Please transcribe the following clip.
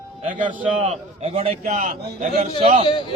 1100, 11 টাকা, 1100।